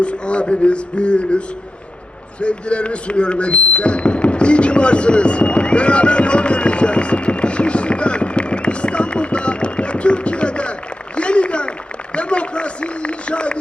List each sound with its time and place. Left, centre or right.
0.0 s speech: left
2.4 s a sound: left
12.1 s run: left